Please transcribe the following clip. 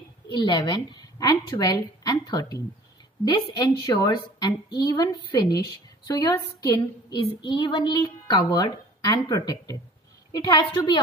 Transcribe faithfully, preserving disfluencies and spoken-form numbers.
eleven and twelve and thirteen. This ensures an even finish so your skin is evenly covered and protected. It has to be